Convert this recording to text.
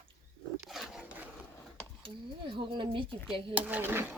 Hong na mi kin keng hi la ngou.